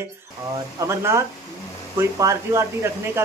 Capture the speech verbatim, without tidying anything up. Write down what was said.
और अमरनाथ, कोई पार्टी वार्टी रखने का।